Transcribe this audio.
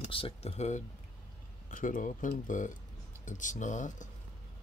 Looks like the hood could open, but it's not.